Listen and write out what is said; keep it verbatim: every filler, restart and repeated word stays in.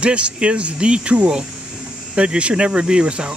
This is the tool that you should never be without.